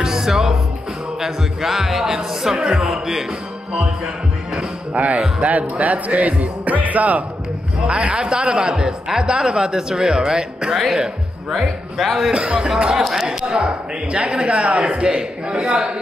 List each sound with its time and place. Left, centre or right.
0.0 s music: centre
1.2 s speech: centre
2.5 s a man's voice: right
2.8 s speech: centre
4.9 s speech: right
7.8 s a man's voice: right; by 12.3 s centre
12.3 s a man's voice: right
12.6 s a man's voice: centre